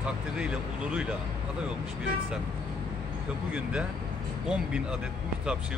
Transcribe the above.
Takdiriyle, onuruyla aday olmuş bir insandır. Ve bugün de 10.000 adet bu kitapçığı.